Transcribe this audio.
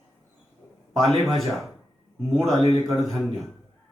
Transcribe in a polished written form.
पालेभाज्या, मोड आलेले कडधान्य.